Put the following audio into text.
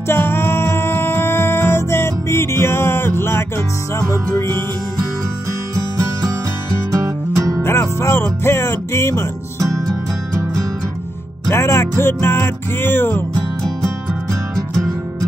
Stars and meteors like a summer breeze. Then I fought a pair of demons that I could not kill.